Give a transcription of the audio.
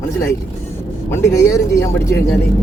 മനസ്സിലായില്ലേ? വണ്ടി കൈകാര്യം ചെയ്യാൻ പഠിച്ചു കഴിഞ്ഞാൽ.